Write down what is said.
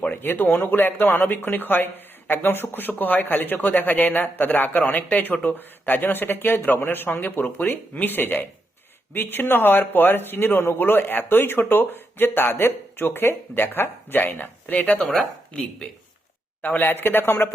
পড়ে। যেহেতু অণুগুলো একদম আণুবীক্ষণিক হয়, একদম সূক্ষ্ম সূক্ষ্ম হয়, খালি চোখেও দেখা যায় না, তাদের আকার অনেকটাই ছোট, তার জন্য সেটা কি হয়, দ্রবণের সঙ্গে পুরোপুরি মিশে যায়। বিচ্ছিন্ন হওয়ার পর চিনির অণুগুলো এতই ছোট যে তাদের চোখে দেখা যায় না। তাহলে এটা তোমরা লিখবে। তাহলে আজকে দেখো আমরা।